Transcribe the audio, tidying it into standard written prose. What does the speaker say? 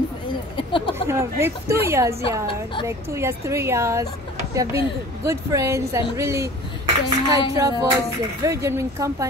Like 2 years, yeah, like 2 years, 3 years. They have been good friends and really Sky Travels is a very genuine company.